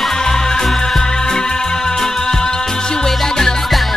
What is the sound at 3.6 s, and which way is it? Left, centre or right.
Music, centre.